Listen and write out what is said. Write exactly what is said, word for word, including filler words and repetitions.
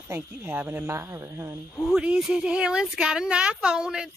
I think you have an admirer, honey. What is it, Helen's got a knife on it.